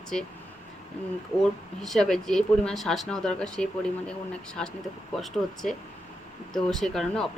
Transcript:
হচ্ছে। ওর হিসাবে যে পরিমাণ শ্বাস নেওয়া দরকার সেই পরিমাণে ওর নাকি শ্বাস নিতে খুব কষ্ট হচ্ছে, তো সে কারণে।